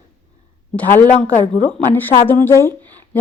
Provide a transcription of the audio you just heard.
ঝাল লঙ্কার গুঁড়ো, মানে স্বাদ অনুযায়ী।